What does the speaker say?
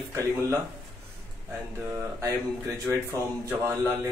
Kaleemullah, and I am graduate from Jawaharlal.